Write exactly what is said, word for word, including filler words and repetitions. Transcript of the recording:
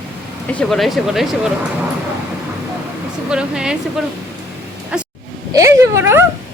এসে পড়ো, এসে পড়ো, এসে পড়ো, এসে পড়ো, হ্যাঁ এসে পড়ো, এসে পড়ো।